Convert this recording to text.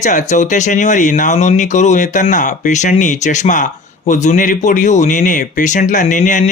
चौथ्या शनिवारी नावनोंदणी करून येताना पेशंटनी चष्मा व जुने रिपोर्ट घेऊन येणे, पेशंटला नेणे आणणे.